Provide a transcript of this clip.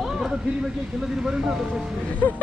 त फेरिमा के खेल्न दिनु पऱ्यो नि त।